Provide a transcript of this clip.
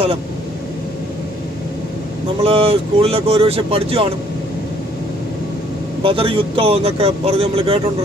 സ്ഥലം. നമ്മൾ സ്കൂളിലൊക്കെ ഒരു പക്ഷെ പഠിച്ചു കാണും, ബദർ യുദ്ധം എന്നൊക്കെ പറഞ്ഞ് നമ്മൾ കേട്ടിട്ടുണ്ട്.